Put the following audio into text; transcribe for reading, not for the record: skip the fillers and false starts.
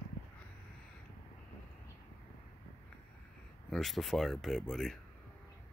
There's the fire pit, buddy.